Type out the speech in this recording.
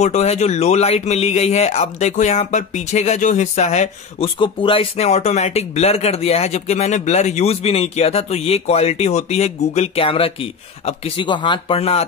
Photo है जो लो light में ली गई है। अब देखो यहाँ पर पीछे का जो हिस्सा है उसको पूरा इसने ऑटोमेटिक ब्लर कर दिया है, जबकि मैंने ब्लर यूज भी नहीं किया था। तो ये क्वालिटी होती है गूगल कैमरा की। अब किसी को हाथ पढ़ना।